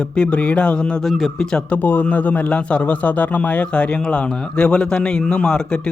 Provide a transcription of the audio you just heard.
Guppy ബ്രീഡാകുന്നതും guppy ചത്തുപോകുന്നതുമെല്ലാം സർവ്വസാധാരണമായ കാര്യങ്ങളാണ്. അതേപോലെ തന്നെ ഇന്ന് മാർക്കറ്റ്.